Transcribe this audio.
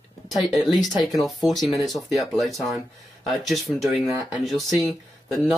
At least taken off 40 minutes off the upload time just from doing that, and you'll see that